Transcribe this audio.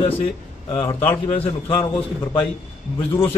से हड़ताल की वजह से नुकसान होगा उसकी भरपाई मजदूरों से।